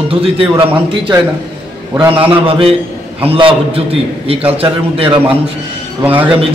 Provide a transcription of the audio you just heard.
পদ্ধতিতে ওরা মানতেই চায় না, ওরা নানাভাবে হামলা হুজ্জতি এই কালচারের মধ্যে এরা মানুষ। এবং আগামী।